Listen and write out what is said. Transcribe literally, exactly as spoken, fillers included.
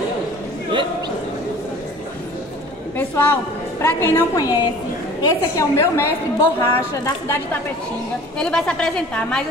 Pessoal, pra quem não conhece, esse aqui é o meu mestre Borracha, da cidade de Itapetinga. Ele vai se apresentar, mas